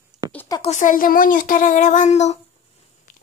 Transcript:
Esta cosa del demonio estará grabando.